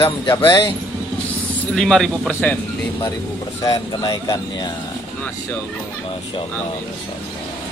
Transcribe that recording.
Mencapai 5000%. 5000% kenaikannya. Masya Allah. Masya Allah. Masya Allah.